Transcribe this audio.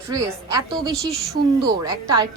Dress এত বেশি সুন্দর, একটা আরেকটা।